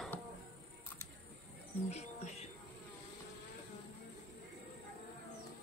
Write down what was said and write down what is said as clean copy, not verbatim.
Может быть.